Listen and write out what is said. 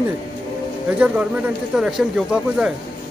हेजेर गव्हर्मेंटान कितें तर एक्शन घेवपाकूच जाय.